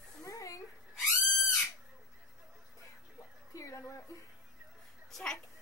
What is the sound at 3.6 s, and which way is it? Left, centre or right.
Speech, left.